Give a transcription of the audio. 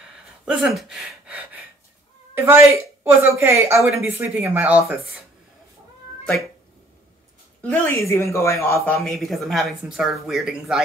Listen, if I was okay, I wouldn't be sleeping in my office. Like, Lily is even going off on me because I'm having some sort of weird anxiety.